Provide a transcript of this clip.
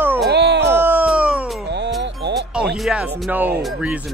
Oh! Oh, he has no reason.